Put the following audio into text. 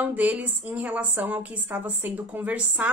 Deles em relação ao que estava sendo conversado.